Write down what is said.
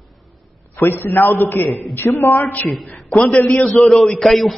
Foi sinal do quê? De morte. Quando Elias orou e caiu